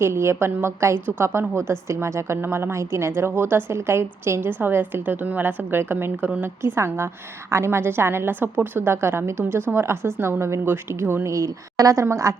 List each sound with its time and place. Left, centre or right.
0.0 s a woman's voice: right
11.3 s a woman's voice: right